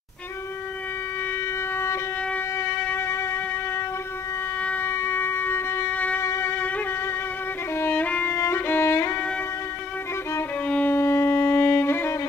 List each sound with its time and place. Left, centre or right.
2.5 s music: left
3.0 s music: left
4.6 s a sound: left
4.8 s wind instrument: left
5.9 s music: left
6.2 s music: left
7.9 s music: left
8.4 s violin: left
10.7 s music: left
11.0 s violin: left